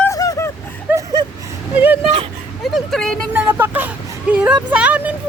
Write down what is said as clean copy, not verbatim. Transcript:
Ayun na. Itong training na napakahirap sa amin.